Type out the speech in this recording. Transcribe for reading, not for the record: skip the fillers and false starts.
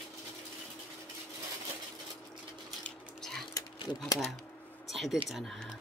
자, 이거 봐봐요. 잘 됐잖아.